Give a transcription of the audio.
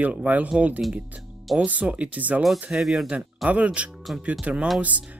While holding it. Also, it is a lot heavier than average computer mouse.